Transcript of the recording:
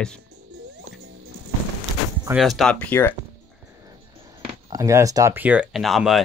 I'm gonna stop here. I'm gonna stop here, and I'm gonna